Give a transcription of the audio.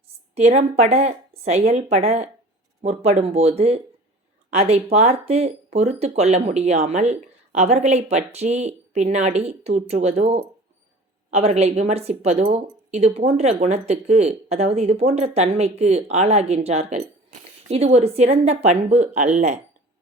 திறம்பட செயல்பட முற்படும்போது அதை பார்த்து பொறுத்து கொள்ள முடியாமல் அவர்களை பற்றி பின்னாடி தூற்றுவதோ அவர்களை விமர்சிப்பதோ இது போன்ற குணத்துக்கு, அதாவது இது போன்ற தன்மைக்கு ஆளாகின்றார்கள். இது ஒரு சிறந்த பண்பு அல்ல.